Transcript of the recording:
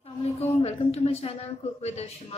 Assalamualaikum, welcome to my channel Cook with Arshama.